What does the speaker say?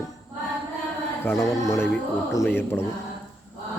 கணவன் மனைவி ஒற்றுமை ஏற்படவும்.